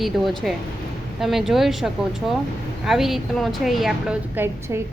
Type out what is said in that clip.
દીધો છે. તમે જોઈ શકો છો, આવી રીતનો છે એ આપણો કંઈક છે.